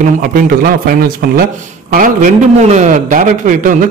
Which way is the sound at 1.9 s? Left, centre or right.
Right.